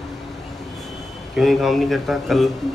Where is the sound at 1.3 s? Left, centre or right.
Centre.